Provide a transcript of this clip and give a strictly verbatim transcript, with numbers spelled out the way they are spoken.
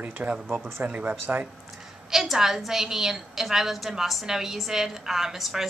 To have a mobile-friendly website? It does. I mean, if I lived in Boston, I would use it. Um, as far as